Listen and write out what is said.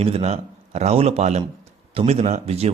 8న Ravulapalem, 9న Vijayawada.